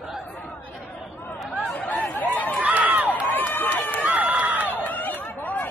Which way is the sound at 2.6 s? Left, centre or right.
Right.